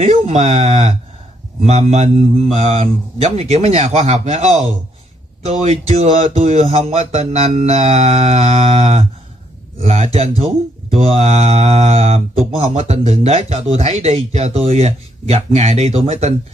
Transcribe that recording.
Nếu mà mình giống như kiểu mấy nhà khoa học nha, ồ, tôi không có tin anh là trên thú, tôi cũng không có tin thượng đế, cho tôi thấy đi, cho tôi gặp ngài đi tôi mới tin.